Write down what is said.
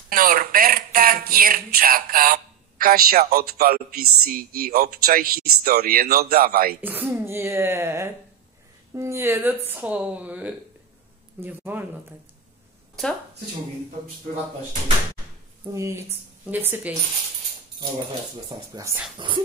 Norberta Gierczaka. Kasia, odpal PC i obczaj historię, no dawaj. Nie. Nie, no co wy. Nie wolno tak. Co? Co ci mówi przy prywatności? Nic. Nie wsypiaj. Dobra, to ja sobie sam sprawdzę.